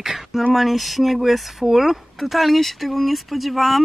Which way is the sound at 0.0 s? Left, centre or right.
Centre.